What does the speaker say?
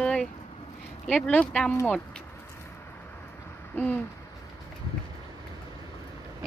ย เล็บเลิบดำหมด